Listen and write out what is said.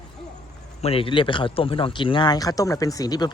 เมื่อนี้เรียกไปข้าวต้มพี่น้องกินง่ายข้าวต้มน่ะเป็นสิ่งที่